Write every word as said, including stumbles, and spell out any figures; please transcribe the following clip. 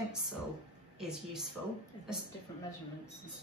Pencil is useful. There's different measurements.